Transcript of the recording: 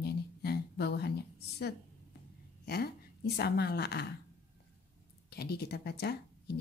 Ini. Nah, bawahannya set ya, ini sama la. Jadi kita baca ini.